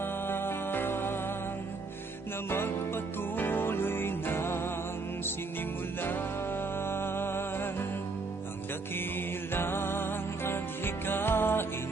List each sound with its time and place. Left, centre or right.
0.0 s music: left
2.5 s music: left
6.8 s music: left
9.5 s music: left